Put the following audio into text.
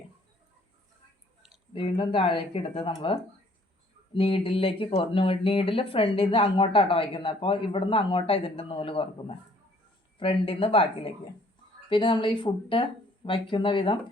വീണ്ടും താഴേക്ക് എടുത്ത് നമ്മൾ നീഡിലേക്ക്, നീഡിൽ ഫ്രണ്ടിൽ നിന്ന് അങ്ങോട്ടാട്ടോ വയ്ക്കുന്നത്. അപ്പോൾ ഇവിടുന്ന് അങ്ങോട്ടാണ് ഇതിന്റെ നൂല് കോർക്കുന്നത്, ഫ്രണ്ടിൽ നിന്ന് ബാക്കിലേക്ക്. പിന്നെ നമ്മൾ ഈ ഫുട്ട് വയ്ക്കുന്ന വിധം.